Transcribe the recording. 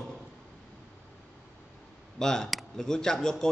បាទលោកគ្រូចាប់យកកូន។